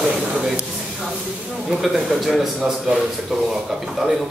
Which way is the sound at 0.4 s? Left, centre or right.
Centre.